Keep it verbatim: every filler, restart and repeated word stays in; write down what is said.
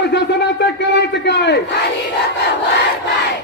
प्रशासनाचं करायचं काय?